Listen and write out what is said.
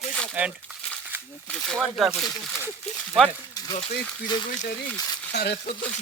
And what? যত স্পিডে কইতারি আরে তত।